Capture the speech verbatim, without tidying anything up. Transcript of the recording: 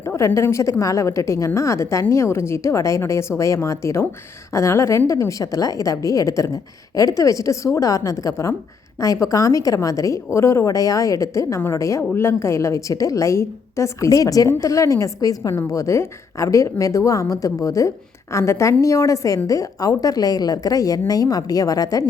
ரெண்டு நிமிஷத்துக்கு மேலே விட்டுட்டிங்கன்னா அது தண்ணியை உறிஞ்சிட்டு வடையினுடைய சுவையை மாற்றிடும். அதனால் ரெண்டு நிமிஷத்தில் இதை அப்படியே எடுத்துருங்க. எடுத்து வச்சுட்டு சூடு ஆறுனதுக்கப்புறம் நான் இப்போ காமிக்கிற மாதிரி ஒரு ஒரு வடையாக எடுத்து நம்மளுடைய உள்ளங்கையில் வச்சுட்டு லைட்டாக ஸ்குவீஸ், ஜென்டலாக நீங்கள் ஸ்குவீஸ் பண்ணும்போது அப்படியே மெதுவாக அமுத்தும் போது அந்த தண்ணியோடு சேர்ந்து அவுட்டர் லேயரில் இருக்கிற எண்ணெயும் அப்படியே வரதை.